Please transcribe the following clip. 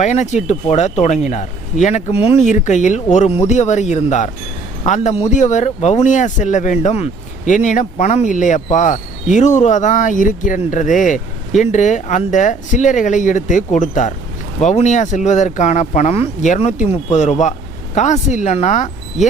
பயணச்சீட்டு போட தொடங்கினார். எனக்கு முன் இருக்கையில் ஒரு முதியவர் இருந்தார். அந்த முதியவர் வவுனியா செல்ல வேண்டும், என்னிடம் பணம் இல்லையப்பா, 20 ரூபா தான் இருக்கின்றது என்று அந்த சில்லறைகளை எடுத்து கொடுத்தார். வவுனியா செல்வதற்கான பணம் 230 ரூபா. காசு இல்லைன்னா.